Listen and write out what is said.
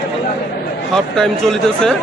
Half time চলিতেছে।